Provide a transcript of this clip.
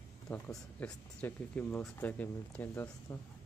तो आपको इस तरीके की बॉक्स पैकिंग मिलती है दोस्तों।